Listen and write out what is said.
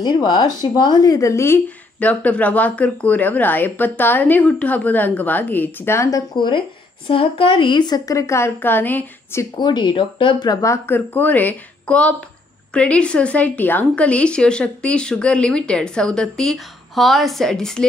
ಅಲ್ಲಿರುವ ಶಿವಾಲಯದಲ್ಲಿ ಡಾಕ್ಟರ್ ಪ್ರಭಾಕರ್ ಕೋರೆ ಅವರ 76ನೇ ಹುಟ್ಟುಹಬ್ಬದ ಅಂಗವಾಗಿ ಚಿದಾನಂದ ಕೋರೆ ಸಹಕಾರಿ ಸಕ್ಕರೆ ಕಾರ್ಖಾನೆ Chikkodi, doctor Prabhakar Kore coop credit society Ankali, Shivashakti sugar limited Saundatti, horse.